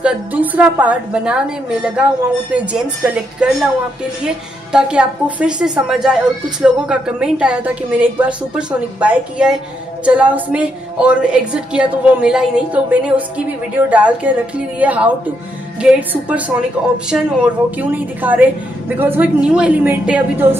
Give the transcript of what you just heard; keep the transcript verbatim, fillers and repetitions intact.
का दूसरा पार्ट बनाने में लगा हुआ हूँ, उसमें जेम्स कलेक्ट कर रहा हूँ आपके लिए ताकि आपको फिर से समझ आए। और कुछ लोगों का कमेंट आया था कि मैंने एक बार सुपरसोनिक बाय किया है, चला उसमें और एग्जिट किया तो वो मिला ही नहीं, तो मैंने उसकी भी वीडियो डाल के रख ली हुई है how to get supersonic option. और वो क्यों नहीं दिखा रहे, because वो एक न्यू एलिमेंट है अभी तो।